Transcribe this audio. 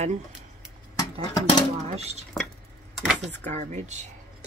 That can be washed. This is garbage.